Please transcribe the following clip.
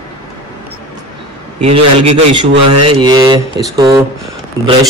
ये जो एल्गी का इशू हुआ है, ये इसको ब्रश।